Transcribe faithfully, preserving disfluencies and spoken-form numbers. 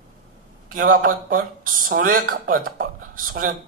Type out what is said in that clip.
કેવા પથ પર? સુરેખ પથ પર. સુરેખ.